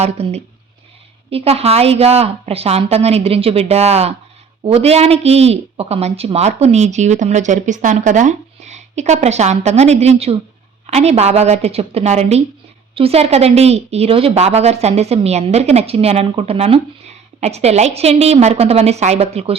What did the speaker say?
మారుతుంది. ఇక హాయిగా ప్రశాంతంగా నిద్రించు బిడ్డా. ఉదయానికి ఒక మంచి మార్పు నీ జీవితంలో జరిపిస్తాను కదా, ఇక ప్రశాంతంగా నిద్రించు అని బాబాగారితో చెప్తున్నారండి. చూశారు కదండి, ఈరోజు బాబాగారి సందేశం మీ అందరికీ నచ్చింది అని అనుకుంటున్నాను. నచ్చితే లైక్ చేయండి, మరికొంతమంది సాయి భక్తులకు.